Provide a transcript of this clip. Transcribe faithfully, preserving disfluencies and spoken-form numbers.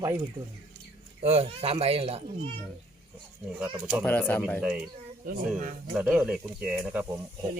ใบหุ่นตัวนี้ เออสามใบนั่นละ นี่ครับท่านผู้ชม เอาคนละสามใบ ได้ซื้อระเด้อเลขกุญแจนะครับผมหก